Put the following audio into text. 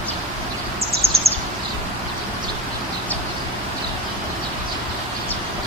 (no speech)